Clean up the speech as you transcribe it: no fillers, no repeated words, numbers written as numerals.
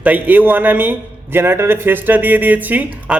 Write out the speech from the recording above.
তাই A1 আমি জেনারেটরের ফেজটা দিয়ে দিয়েছি। আর